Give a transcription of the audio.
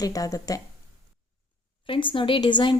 ಆಗುತ್ತೆ. ಫ್ರೆಂಡ್ಸ್ ನೋಡಿ, ಡಿಸೈನ್.